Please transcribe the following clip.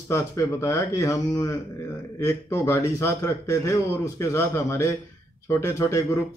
पूछताछ पे बताया कि हम एक तो गाड़ी साथ रखते थे और उसके साथ हमारे छोटे छोटे ग्रुप।